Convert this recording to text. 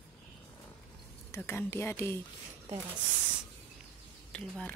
Tuh kan dia di teras di luar.